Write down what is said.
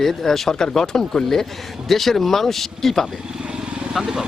সরকার গঠন করলে দেশের মানুষ কি পাবে? শান্তি পাবে।